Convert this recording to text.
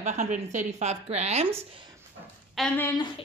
135 grams. And then